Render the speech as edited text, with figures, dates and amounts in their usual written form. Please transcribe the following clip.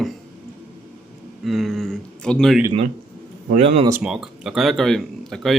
Однорідна, приємна на смак, така, яка.